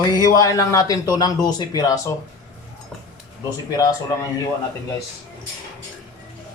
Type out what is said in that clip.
Hihiwain lang natin to ng 12 piraso. 12 piraso lang ang hiwa natin, guys.